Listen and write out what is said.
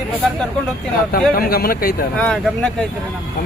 ಬೇಕಾದ್ರೆ ಕರ್ಕೊಂಡು ಹೋಗ್ತೀನಿ ಅವ್ರು. ತಮ್ಮ ಗಮನಕ್ಕೆ ಐತೆ? ಹಾಂ, ಗಮನಕ್ಕೆ ಐತ್ರಿ ನಮ್ಗೆ.